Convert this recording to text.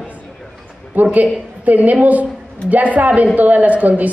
Porque tenemos, ya saben todas las condiciones.